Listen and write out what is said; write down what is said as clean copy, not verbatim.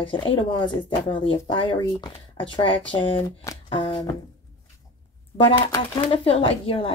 Eight of Wands is definitely a fiery attraction. But I kind of feel like you're